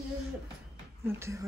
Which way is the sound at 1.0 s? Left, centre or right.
Centre.